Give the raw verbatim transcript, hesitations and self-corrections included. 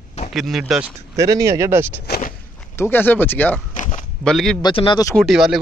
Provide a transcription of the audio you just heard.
कितनी डस्ट, तेरे नहीं है क्या डस्ट? तू कैसे बच गया? बल्कि बचना तो स्कूटी वाले।